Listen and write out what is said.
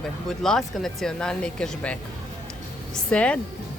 Будь ласка, національний кешбек. Все.